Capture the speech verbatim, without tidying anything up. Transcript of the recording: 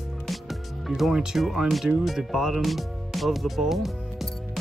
You're going to undo the bottom of the bowl.